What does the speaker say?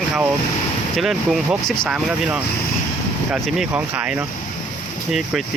เขาเจริญกรุง 63 ครับพี่น้อง ก็จะมีของขายเนาะ มีก๋วยเตี๋ยว